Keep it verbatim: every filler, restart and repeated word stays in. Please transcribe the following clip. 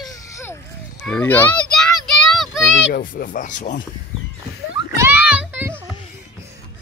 Here we go. Here we go for the fast one.